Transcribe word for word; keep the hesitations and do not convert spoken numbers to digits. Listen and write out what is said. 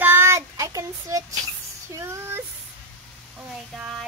God, I can switch shoes. Oh my God.